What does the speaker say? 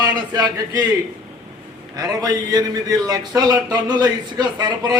శాఖకి 68 లక్షల టన్నుల ఇసుక సరఫరా.